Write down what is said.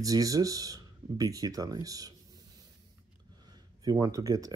Jesus, big hit on Ace. If you want to get